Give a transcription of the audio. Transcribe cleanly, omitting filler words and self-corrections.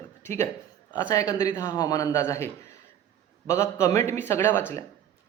ठीक आहे, असा एकंदरीत हा हवामान अंदाज आहे. बघा, कमेंट मी सगळ्या वाचल्या.